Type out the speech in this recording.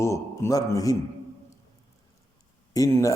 Bunlar mühim. İnne.